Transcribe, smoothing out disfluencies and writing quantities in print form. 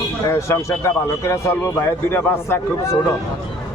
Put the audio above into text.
সংসারটা ভালো করে চলবো। ভাইয়ের দুইটা বাচ্চা খুব ছোট।